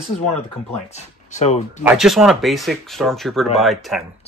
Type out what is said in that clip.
This is one of the complaints. So I just want a basic Stormtrooper to buy 10.